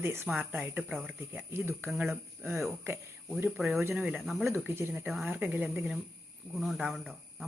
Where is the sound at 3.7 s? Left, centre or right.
Right.